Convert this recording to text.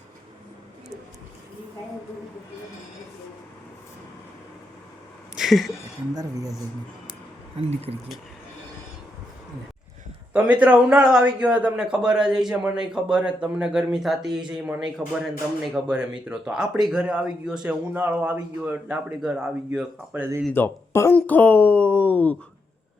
અંદર વયા જઈને આમ નીકળી ગયો. તો મિત્રો, ઉનાળો આવી ગયો છે, તમને ખબર જ હશે, મને ખબર છે. તમને ગરમી થતી હશે એ મને ખબર છે ને તમને ખબર છે મિત્રો. તો આપણી ઘરે આવી ગયો છે, ઉનાળો આવી ગયો એટલે આપણી ઘરે આવી ગયો, આપણે લઈ લીધો પંખો.